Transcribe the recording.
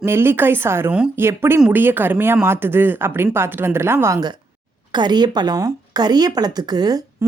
நெல்லிக்காய் சாறும் எப்படி முடியை கருமையாக மாற்றுது அப்படின்னு பார்த்துட்டு வந்துடலாம் வாங்க. கரியப்பழத்துக்கு.